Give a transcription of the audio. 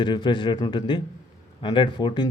Refresh rate ఉంటుంది. Android 14.